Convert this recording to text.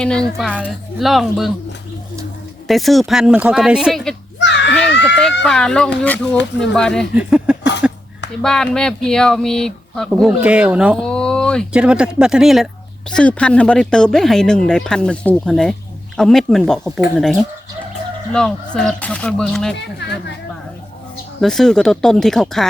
หนึ่งป่าล่องเบิง แต่ซื้อพันธุ์มันเขาก็ได้ซื้อ แห้งกระเต็กป่าลง YouTube นี่บ้านนี่ที่บ้านแม่เพียวมีผัก ผักบุ้งแก้วเนาะ โอ้ย เจ็ดบัดนี้แหละซื้อพันธุ์ให้บ่ได้เติบได้ให้หนึ่งได้พันธุ์มันปลูกหั่นได้เอาเม็ดมันบอกเขาปลูกนั่นได้ ลอง search เข้าไปเบิ่งใน Google ป่า แล้วซื้อก็ต้นที่เขาขาย